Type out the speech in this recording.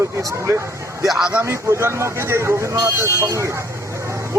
স্কুলে যে আগামী প্রজন্মকে যে এই রবীন্দ্রনাথের সঙ্গে।